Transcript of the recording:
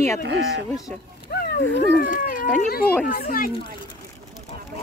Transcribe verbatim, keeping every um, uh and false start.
Нет, выше, выше. Да не бойся.